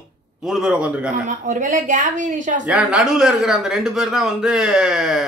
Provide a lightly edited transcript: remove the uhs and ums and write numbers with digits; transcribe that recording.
3 பேர் உட்காந்துருக்காங்க. ஒருவேளை கேபி நிஷா ஏன் நடுவில் இருக்கிற அந்த 2 பேர் தான் வந்து.